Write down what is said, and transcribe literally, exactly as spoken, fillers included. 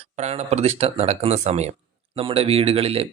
പ്രാണപ്രതിഷ്ഠ നടക്കുന്ന സമയം നമ്മുടെ വീടുകളിലെ.